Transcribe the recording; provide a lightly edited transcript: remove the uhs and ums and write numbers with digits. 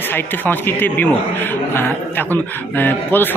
সাহিত্য সংস্কৃতিতে বিমুখ। এখন কত।